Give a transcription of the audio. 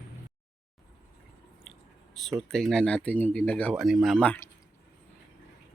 So tingnan natin yung ginagawa ni Mama.